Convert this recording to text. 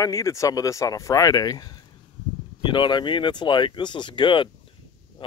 I needed some of this on a Friday. You know what I mean? It's like, this is good.